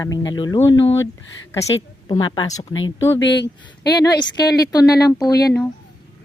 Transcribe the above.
Kaming nalulunod kasi pumapasok na yung tubig. Ayan o, skeleton na lang po yan o.